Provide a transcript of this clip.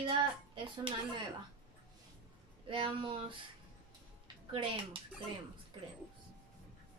Es una nueva. Veamos. Creemos, creemos, creemos.